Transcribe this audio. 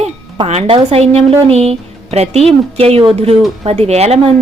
పాండవ సైన్యంలోని ప్రతి ముఖ్య యోధుడు 10,000 మంది.